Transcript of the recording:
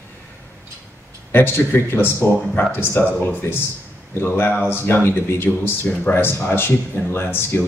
Extracurricular sport and practice does all of this. It allows young individuals to embrace hardship and learn skills.